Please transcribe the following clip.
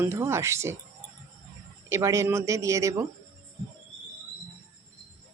গন্ধ আসছে। এবার এর মধ্যে দিয়ে দেব।